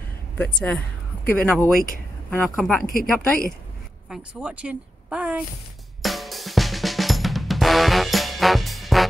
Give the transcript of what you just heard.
But I'll give it another week and I'll come back and keep you updated. Thanks for watching. Bye.